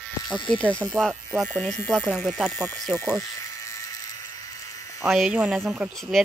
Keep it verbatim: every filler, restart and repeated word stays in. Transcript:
Ako pita da sam pla plakao, nisam plakao, nego je tata pokosio kosu. A je jo, ne znam kako će izgledati.